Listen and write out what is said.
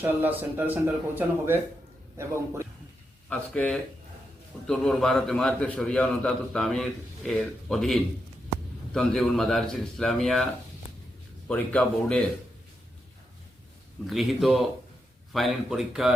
ইনশাআল্লাহ সেন্টার সেন্টারে পৌঁছানো হবে এবং আজকে উত্তর পূর্ব ভারত ইমারতে শরিয়া অনুদাত তামির এর অধীন তনজিমুল মাদারিস ইসলামিয়া পরীক্ষা বোর্ডের গৃহীত ফাইনাল পরীক্ষা।